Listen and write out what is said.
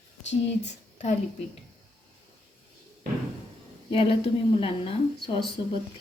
चीज थालीपीठ. याला तुम्ही मुलांना सॉससोबत.